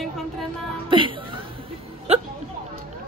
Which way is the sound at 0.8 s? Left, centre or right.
Centre.